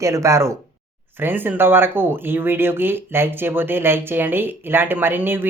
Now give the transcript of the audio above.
తెలిపారు. ఫ్రెండ్స్, ఇంతవరకు ఈ వీడియోకి లైక్ చేయకపోతే లైక్ చేయండి. ఇలాంటి మరిన్ని.